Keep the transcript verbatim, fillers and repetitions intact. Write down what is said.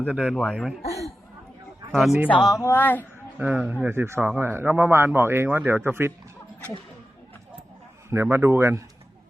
จะเดินไหวไหม ตอนนี้บอก สองเว้ย เออเดี๋ยวสิบสองแหละ ก็เมื่อวานบอกเองว่าเดี๋ยวจะฟิต เดี๋ยวมาดูกัน